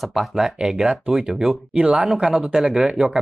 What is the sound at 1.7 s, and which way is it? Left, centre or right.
Speech, right.